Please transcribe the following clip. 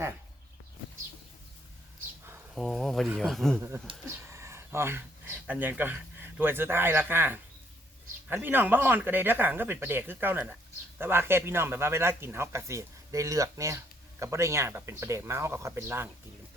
โอ้พอดีว่ะ อ๋ออันยังก็ถ้วยสุดท้ายแล้วค่ะ คันพี่น้องบ้าอ่อนก็ได้เด้อค่ะก็เป็นประเดกคือเก้านั่นแหละแต่ว่าแค่พี่น้องแบบว่าเวลากินเฮากะสิได้เลือกเนี่ยก็บ่ได้ยากแบบเป็นประเดกมาเฮาก็ค่อยเป็นล่างกิน